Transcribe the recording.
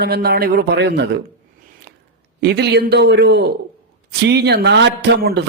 എന്നാണ് ഇവർ പറയുന്നത്. ഇതിൽ എന്തോ ഒരു ചീഞ്ഞ നാറ്റമുണ്ട്.